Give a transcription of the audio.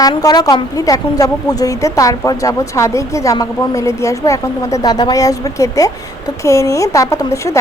স্নান করা কমপ্লিট, এখন যাব পুজো দিতে, তারপর যাব ছাদে গিয়ে জামা কাপড় মেলে দিয়ে আসবো। এখন তোমাদের দাদাভাই আসবে খেতে, তো খেয়ে নিয়ে তারপর তোমাদের সাথে।